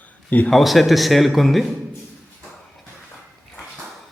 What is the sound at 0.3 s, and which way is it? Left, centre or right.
Speech, left.